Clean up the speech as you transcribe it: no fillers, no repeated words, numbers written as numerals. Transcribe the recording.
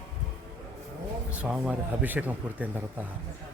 స్వామివారి అభిషేకం పూర్తయిన తర్వాత.